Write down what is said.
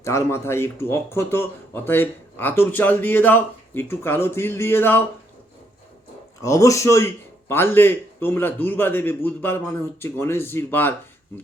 তার মাথায় একটু অক্ষত, অতএব আতপ চাল দিয়ে দাও, একটু কালো তিল দিয়ে দাও। অবশ্যই পারলে তোমরা দুর্বা দেবে। বুধবার মানে হচ্ছে গণেশজির বার।